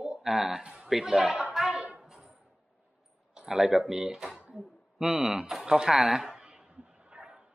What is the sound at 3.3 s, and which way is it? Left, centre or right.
Speech, centre.